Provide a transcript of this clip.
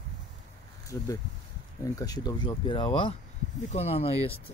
Żeby ręka się dobrze opierała. Wykonana jest